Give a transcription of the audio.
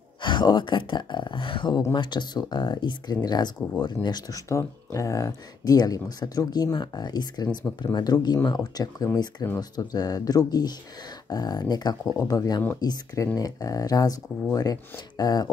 Ova karta ovog mača su iskreni razgovori, nešto što dijelimo sa drugima, iskreni smo prema drugima, očekujemo iskrenost od drugih, nekako obavljamo iskrene razgovore.